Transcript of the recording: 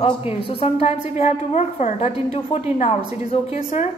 Okay, so sometimes if you have to work for 13 to 14 hours, it is okay, sir?